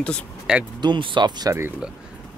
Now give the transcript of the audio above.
কিন্তু একদম সফট শাড়ি এগুলো।